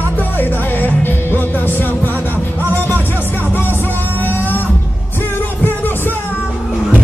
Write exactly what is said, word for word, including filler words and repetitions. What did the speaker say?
Doida é, outra chapada. Alô, Matias Cardoso, tira o pé do chão.